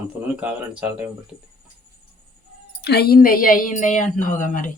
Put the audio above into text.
అంత నూనె కావాలంటే చాలా టైం పట్టింది. అయ్యింది అయ్యి అయ్యింది అయ్యి అంటున్నావుగా మరి.